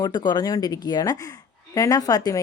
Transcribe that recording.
Vote കുറഞ്ഞുകൊണ്ടിരിക്കുകയാണ്. Rena Fathima.